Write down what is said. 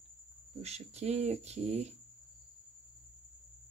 Puxa aqui, aqui.